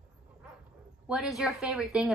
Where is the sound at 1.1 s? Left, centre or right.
Centre.